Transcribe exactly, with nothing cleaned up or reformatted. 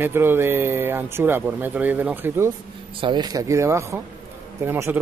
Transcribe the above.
Metro de anchura por metro diez de longitud. Sabéis que aquí debajo tenemos otro.